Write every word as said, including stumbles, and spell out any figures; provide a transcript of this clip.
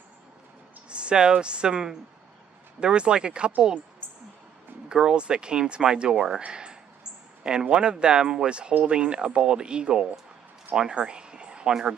So some, there was like a couple girls that came to my door, and one of them was holding a bald eagle on her, on her.